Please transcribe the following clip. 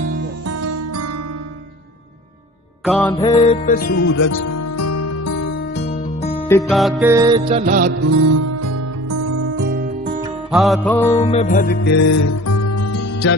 कांधे पे सूरज टिका के चला तू, हाथों में भर के।